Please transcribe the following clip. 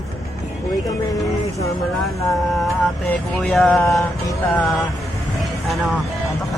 Uwi kami sa Malala, ate, kuya, tita, ano, antok.